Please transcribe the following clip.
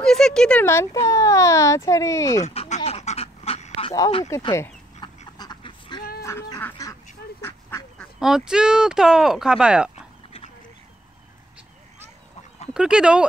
여기 새끼들 많다, 체리. 저기 끝에. 쭉 더 가봐요. 그렇게.